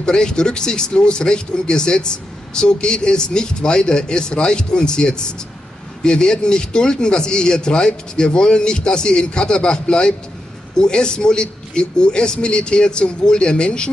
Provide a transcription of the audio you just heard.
Brecht rücksichtslos Recht und Gesetz. So geht es nicht weiter. Es reicht uns jetzt. Wir werden nicht dulden, was ihr hier treibt. Wir wollen nicht, dass ihr in Katterbach bleibt. US-Militär zum Wohl der Menschen.